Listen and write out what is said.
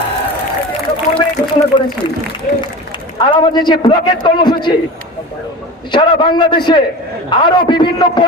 সেটি আমরা পূর্বেই ঘোষণা করেছি। আর আমাদের যে ব্লকেট কর্মসূচি সারা বাংলাদেশে আরো বিভিন্ন।